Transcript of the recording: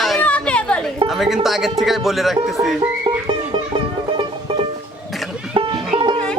আমি কিন্তু আগের থেকেই বলে রাখতেছি।